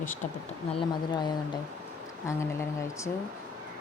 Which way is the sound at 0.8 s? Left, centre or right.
Centre.